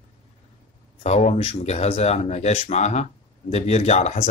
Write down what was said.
فهو مش مجهزة يعني ما جاش معاها. ده بيرجع على حسب.